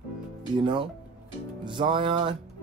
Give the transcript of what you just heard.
You know, Zion.